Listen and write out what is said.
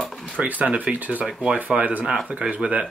Pretty standard features like Wi-Fi, there's an app that goes with it.